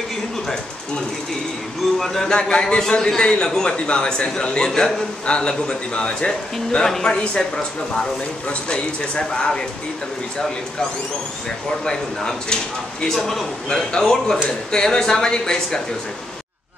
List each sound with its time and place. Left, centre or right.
2.0 s a man's voice: centre
11.8 s a man's voice: centre